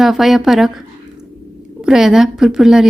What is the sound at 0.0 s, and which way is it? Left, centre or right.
Speech, centre.